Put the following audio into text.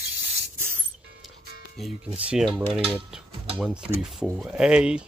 You can see I'm running at 134A.